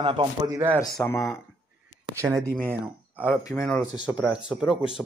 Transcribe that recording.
Canapa un po' diversa, ma ce n'è di meno, ha più o meno lo stesso prezzo, però questo.